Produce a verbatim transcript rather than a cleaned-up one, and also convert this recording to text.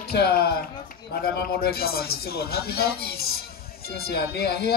Uh, Madam Amodoi come and receive on her behalf, since we are near here.